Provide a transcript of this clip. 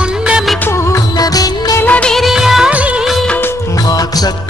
పున్నమి పూల వెన్నెల విరియాలి. మా.